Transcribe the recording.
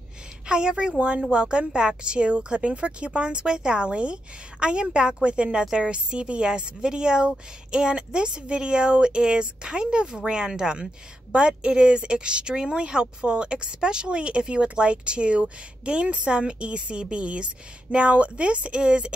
Hi everyone, welcome back to Clipping for Coupons with Allie. I am back with another CVS video, and this video is kind of random, but it is extremely helpful, especially if you would like to gain some ECBs. Now, this is